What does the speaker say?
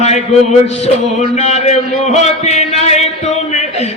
গো সোনার মদিনায় তুমি।